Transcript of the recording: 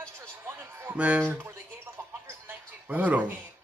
Man. Wait, hold on.